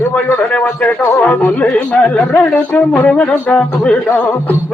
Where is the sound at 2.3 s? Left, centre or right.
Left.